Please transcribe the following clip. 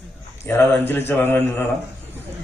யாராவது 5 லட்சம் வாங்கலன்னு சொன்னாலும்.